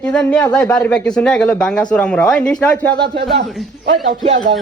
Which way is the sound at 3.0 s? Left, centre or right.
Right.